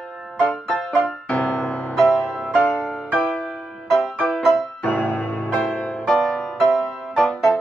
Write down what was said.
(no speech)